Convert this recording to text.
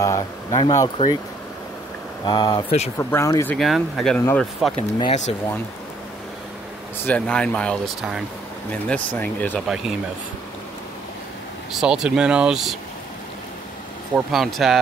9 Mile Creek. Fishing for brownies again. I got another fucking massive one. This is at 9 Mile this time. And this thing is a behemoth. Salted minnows, 4-pound test.